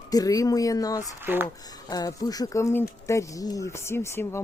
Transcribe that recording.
Підтримує нас, хто пише коментарі. Всім всім вам.